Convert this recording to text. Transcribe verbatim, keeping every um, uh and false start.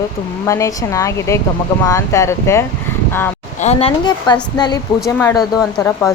ತುಂಬಾ ಚೆನ್ನಾಗಿದೆ, ಘಮ ಘಮ ಅಂತ ಇರುತ್ತೆ. ನನಗೆ ಪರ್ಸ್ನಲಿ ಪೂಜೆ ಮಾಡೋದು ಒಂಥರ.